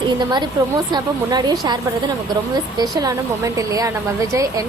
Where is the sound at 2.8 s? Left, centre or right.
Centre.